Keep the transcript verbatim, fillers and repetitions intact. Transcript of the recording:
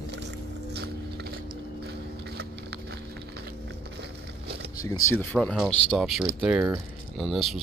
So you can see the front house stops right there, and then this was